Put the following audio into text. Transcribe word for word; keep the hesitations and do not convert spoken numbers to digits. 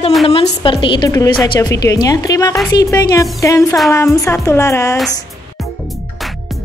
Teman-teman, seperti itu dulu saja videonya. Terima kasih banyak dan salam satu laras.